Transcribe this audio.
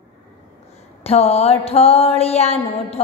ઠ ઠળિયાનો.